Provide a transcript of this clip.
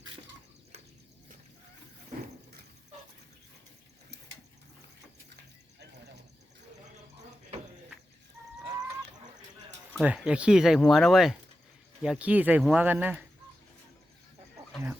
เฮ้ยอย่าขี้ใส่หัวนะเว้ย อย่าขี้ใส่หัวกันนะ นะครับ